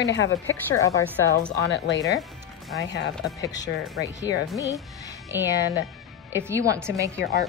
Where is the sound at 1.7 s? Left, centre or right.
Left.